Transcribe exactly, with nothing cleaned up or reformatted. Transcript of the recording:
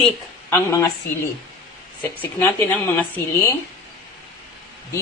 Ang mga sili. Siksik natin ang mga sili.